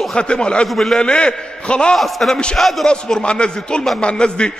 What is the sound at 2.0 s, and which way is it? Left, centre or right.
Speech, centre.